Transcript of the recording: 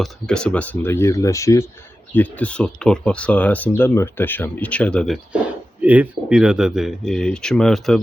Qəsəbəsində yerləşir. 7 sot torpaq sahəsində möhtəşəm 2 ədəd ev, 1 ədədi 2 mərtəbəli.